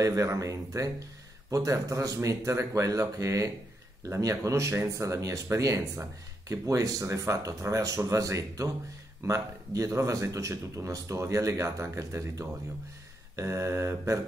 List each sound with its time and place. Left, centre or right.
0.0 s speech: right